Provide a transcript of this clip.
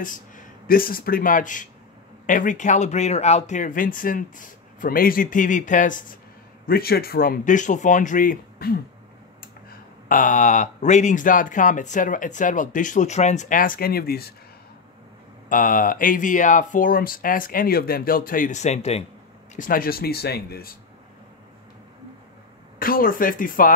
This is pretty much every calibrator out there. Vincent from HDTV Tests, Richard from Digital Foundry, ratings.com, etc., etc. Digital Trends, ask any of these AVR forums, ask any of them, they'll tell you the same thing. It's not just me saying this. Color 55.